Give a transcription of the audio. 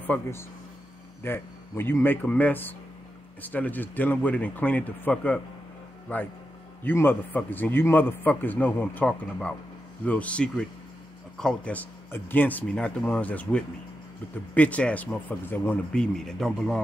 Motherfuckers that when you make a mess, instead of just dealing with it and cleaning it the fuck up, like you motherfuckers, and you motherfuckers know who I'm talking about. Little secret occult that's against me, not the ones that's with me, but the bitch ass motherfuckers that want to be me, that don't belong.